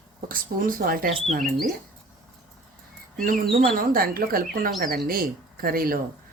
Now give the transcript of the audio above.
ఒక spoon salt వేస్తున్నానండి. ముందు మనం దాంట్లో కలుపుకున్నాం కదండి కర్రీలో.